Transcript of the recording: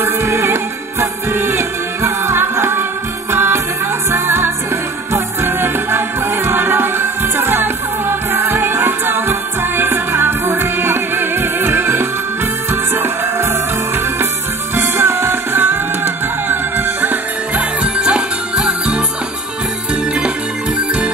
คนดีนี่นาใครมาแต่นาสาสิคนอื่นได้เมื่อไรจะรักพวกใครเจ้าใจสระบุรี